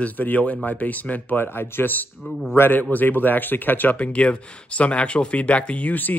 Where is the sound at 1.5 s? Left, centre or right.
Left.